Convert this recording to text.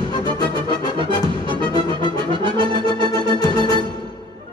(no speech)